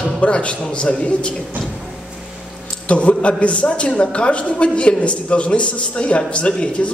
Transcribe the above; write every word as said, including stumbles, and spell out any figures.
Брачном завете, то вы обязательно каждый в отдельности должны состоять в завете с